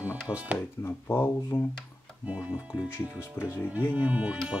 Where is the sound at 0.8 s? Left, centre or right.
Left.